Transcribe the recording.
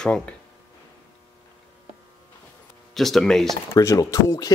Trunk. Just amazing. Original toolkit.